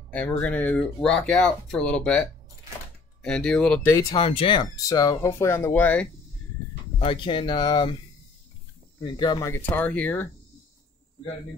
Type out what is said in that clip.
And we're going to rock out for a little bit and do a little daytime jam. So hopefully on the way, I can grab my guitar here. We got a new